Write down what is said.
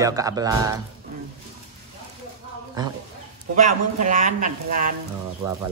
ยวกับอับลา อ้าว ผู้บ่าวเมืองพะลาน บ้านพะลาน อ๋อ ผู้บ่าวพะ